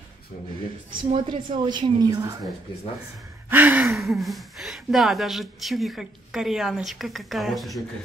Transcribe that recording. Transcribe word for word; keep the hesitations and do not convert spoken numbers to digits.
В своем невежестве. Смотрится очень Не мило. Постесняюсь признаться. Да, даже чувиха кореяночка какая-то. А может, еще и.